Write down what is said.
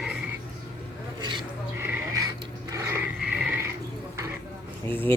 Makikita.